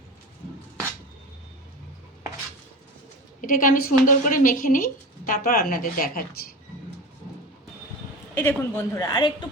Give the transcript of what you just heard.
এটাকে আমি সুন্দর করে মেখে নিই, তারপর আপনাদের দেখাচ্ছি। এই দেখুন বন্ধুরা, আর একটু।